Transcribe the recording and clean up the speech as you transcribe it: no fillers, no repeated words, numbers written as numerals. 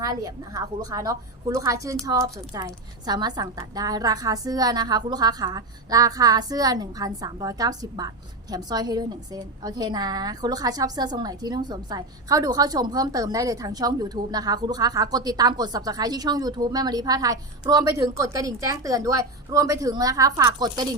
ห้าเหลี่ยมนะคะ คุณลูกค้าเนาะคุณลูกค้าชื่นชอบสนใจ สามารถสั่งตัดได้ราคาเสื้อนะคะ คุณลูกค้าขาราคาเสื้อ 1,390 บาท แถมสร้อยให้ด้วย1เส้นโอเคนะ คุณลูกค้าชอบเสื้อทรงไหนที่นุ่งสวมใส่ เข้าดูเข้าชมเพิ่มเติมได้เลยทางช่อง YouTube นะคะ คุณลูกค้าคะกดติดตามกด Subscribe ที่ช่อง YouTube แม่มารีผ้าไทย รวมไปถึงกดกระดิ่งแจ้งเตือนด้วย รวมไปถึงนะคะ ฝากกดกระดิ่ง